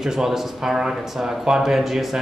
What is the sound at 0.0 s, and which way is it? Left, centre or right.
Speech, centre.